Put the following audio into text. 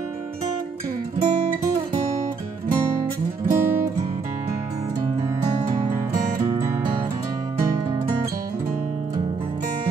(no speech)